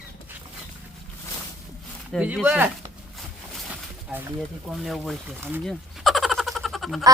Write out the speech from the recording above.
બીજું કોઈ? આઈડિયાથી કોમ લેવું પડશે, સમજો.